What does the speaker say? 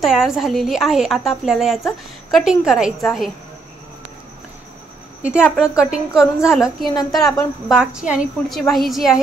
तयार झालेली आहे. आता आपल्याला याचं कटिंग करायचं आहे. इथे आपलं कटिंग करून झालं की नंतर आपण मागची आणि पुढची बाही जी आहे.